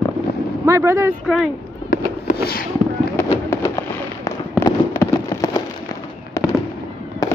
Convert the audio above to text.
My brother is crying.